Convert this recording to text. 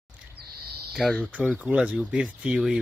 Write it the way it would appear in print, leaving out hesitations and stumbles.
Kažu, čovjek ulazi u birtiju i